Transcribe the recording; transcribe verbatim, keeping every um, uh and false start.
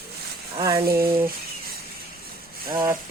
आणि.